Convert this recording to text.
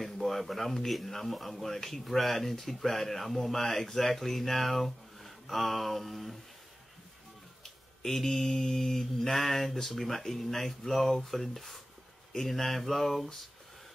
Boy, but I'm getting. I'm gonna keep riding, keep riding. I'm on my exactly now, 89. This will be my 89th vlog for the 89 vlogs.